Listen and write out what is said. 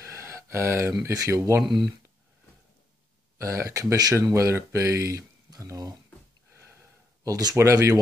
If you're wanting a commission, whether it be, I don't know, well, just whatever you